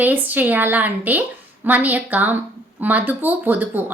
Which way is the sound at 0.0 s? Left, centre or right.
Right.